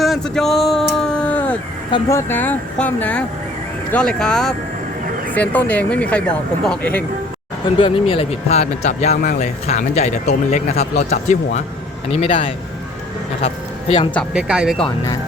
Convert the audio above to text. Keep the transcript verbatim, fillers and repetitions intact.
อนๆสุดยอดแพมเพิร์สนะ คว่ำนะสุดยอดเลยครับ เซียนต้นเองไม่มีใครบอกผมบอกเอง เพื่อนๆไม่มีอะไรผิดพลาดมันจับยากมากเลย ขามันใหญ่แต่ตัวมันเล็กนะครับ เราจับที่หัว อันนี้ไม่ได้ นะครับ พยายามจับใกล้ๆไว้ก่อนนะ